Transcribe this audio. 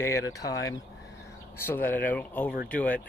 Day at a time so that I don't overdo it.